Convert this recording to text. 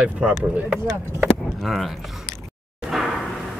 Properly. Exactly. All right.